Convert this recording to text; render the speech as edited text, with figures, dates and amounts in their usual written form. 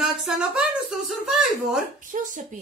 Να ξαναπάνω στο Survivor. Ποιος σε